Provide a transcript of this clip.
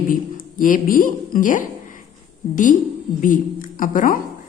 AB இங்கே DP, அப்புறம்.